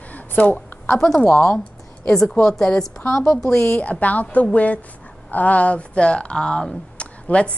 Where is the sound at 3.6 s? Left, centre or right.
Left.